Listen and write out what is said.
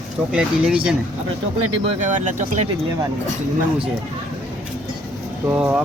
ચોકલેટી લેવી છે ને? આપણે ચોકલેટી બોય કહેવાય એટલે ચોકલેટી જ લેવાની. એવું છે તો.